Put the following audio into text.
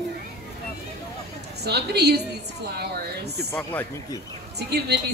So I'm going to use these flowers Никит, погладь, Никит. To give Mimi.